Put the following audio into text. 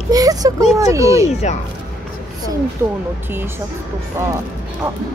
めっちゃ可愛い。めっちゃ可愛いじゃん。銭湯の T シャツとか、あ。